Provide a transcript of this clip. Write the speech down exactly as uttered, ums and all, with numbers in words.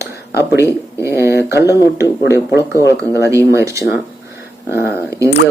அப்படி கள்ள நோட்டுடைய புழக்க வழக்கங்கள் அதிகமாயிருச்சுன்னா இந்தியா.